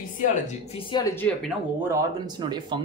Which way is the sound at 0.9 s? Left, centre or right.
Centre.